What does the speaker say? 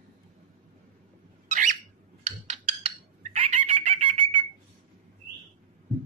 (no speech)